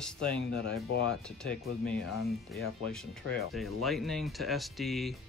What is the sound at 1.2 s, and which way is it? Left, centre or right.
Speech, centre.